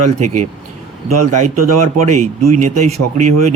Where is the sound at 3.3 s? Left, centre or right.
Right.